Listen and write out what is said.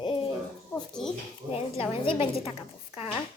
Pufki, więc dla Wednesday będzie taka pufka.